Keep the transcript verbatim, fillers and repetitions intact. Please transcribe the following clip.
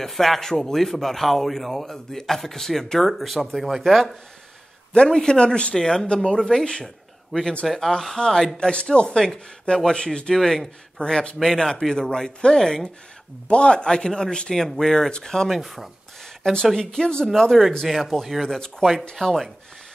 A factual belief about how, you know, the efficacy of dirt or something like that, then we can understand the motivation. We can say, aha, I, I still think that what she's doing perhaps may not be the right thing, but I can understand where it's coming from. And so he gives another example here that's quite telling.